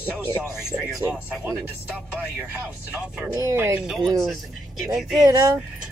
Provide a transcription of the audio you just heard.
So sorry for your loss. I wanted to stop by your house and offer my condolences and give you That's it, huh?